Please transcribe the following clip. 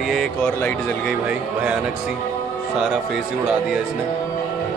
ये एक और लाइट जल गई भाई, भयानक सी, सारा फेस ही उड़ा दिया इसने।